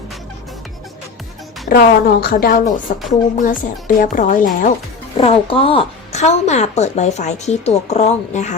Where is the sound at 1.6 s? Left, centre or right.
Left.